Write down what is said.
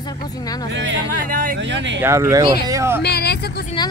Cocinando, ya luego. Mire, merece cocinando.